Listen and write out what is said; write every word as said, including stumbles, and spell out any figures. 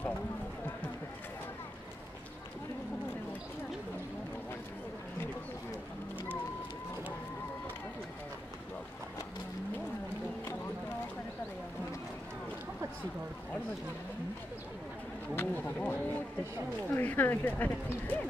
違う。